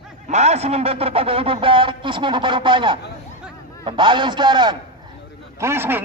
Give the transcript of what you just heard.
Masih membentur pada hidup dari Kismin rupa-rupanya. Kembali sekarang Kismin.